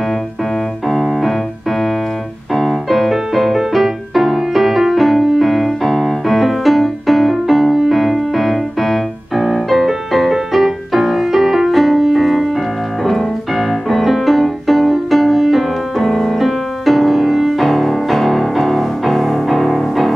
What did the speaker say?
(no speech)